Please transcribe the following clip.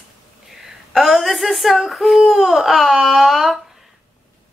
Oh, this is so cool. Aww.